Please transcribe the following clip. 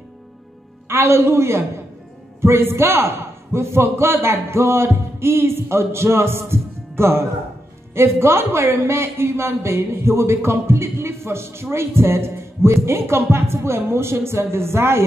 Hallelujah. Praise God. We forgot that God is a just God. If God were a mere human being, he would be completely frustrated with incompatible emotions and desires.